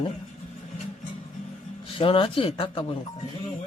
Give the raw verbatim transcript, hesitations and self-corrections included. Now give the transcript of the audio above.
시원하지? 닦다 보니까.